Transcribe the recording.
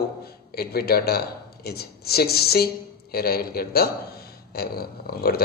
8-bit data is 6C. Here I will get the